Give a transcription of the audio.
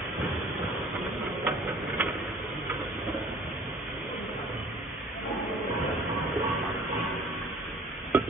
(no speech)